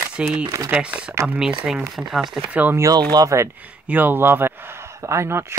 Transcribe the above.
See this amazing, fantastic film. You'll love it. You'll love it. I'm not sure.